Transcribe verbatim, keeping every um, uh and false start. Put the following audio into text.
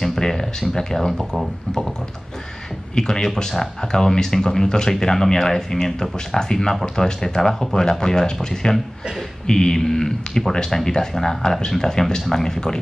Siempre, siempre ha quedado un poco, un poco corto. Y con ello pues a, acabo mis cinco minutos reiterando mi agradecimiento pues, a CITMA por todo este trabajo, por el apoyo a la exposición y, y por esta invitación a, a la presentación de este magnífico libro.